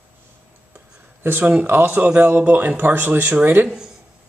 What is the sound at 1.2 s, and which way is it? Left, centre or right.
Speech, right.